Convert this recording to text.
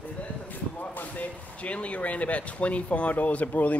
There's the light ones there, generally around about $25 a broilie.